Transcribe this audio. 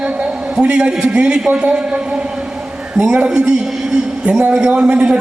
പുലി കടിച്ച് കീറിക്കോട്ടെ, നിങ്ങളുടെ വിധി എന്നാണ് ഗവൺമെന്റിന്റെ.